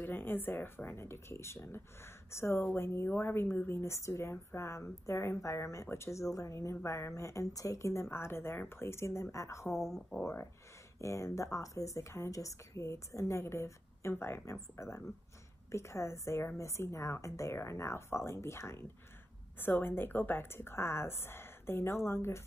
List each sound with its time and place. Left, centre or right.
0.0 s a woman's voice: left